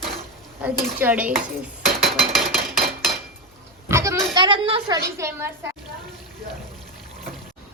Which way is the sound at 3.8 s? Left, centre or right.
Centre.